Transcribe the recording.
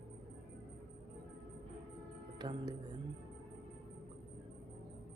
টান দেবেন।